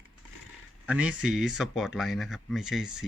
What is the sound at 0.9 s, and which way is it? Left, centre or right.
Speech, centre.